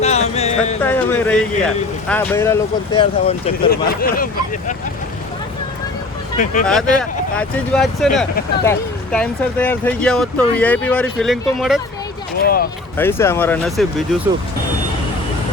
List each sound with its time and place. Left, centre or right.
0.0 s music: left
0.8 s speech: centre
3.7 s speech: left
6.3 s speech: left
6.7 s speech: centre
12.4 s speech: left
13.0 s speech: centre